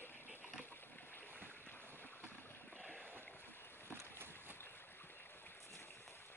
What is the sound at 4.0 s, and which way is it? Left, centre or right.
Boat, right.